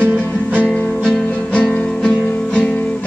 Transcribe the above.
(no speech)